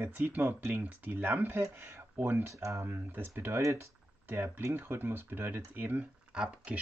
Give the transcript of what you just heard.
Jetzt sieht man, blinkt die Lampe und das bedeutet, der Blinkrhythmus bedeutet eben abgeschaltet.